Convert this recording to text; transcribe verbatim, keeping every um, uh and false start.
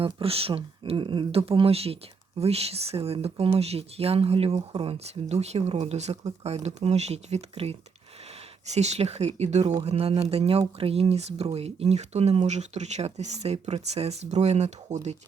Прошу, м, допоможіть, вищі сили, допоможіть, янголів-охоронців, духів роду, закликаю, допоможіть відкрити всі шляхи і дороги на надання Україні зброї. І ніхто не може втручатись в цей процес. Зброя надходить.